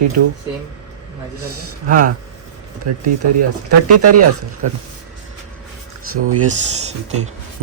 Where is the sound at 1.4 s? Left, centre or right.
Right.